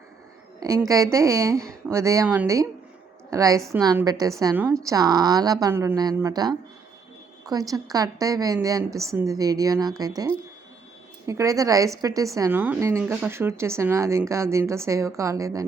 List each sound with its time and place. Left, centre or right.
0.9 s a woman's voice: centre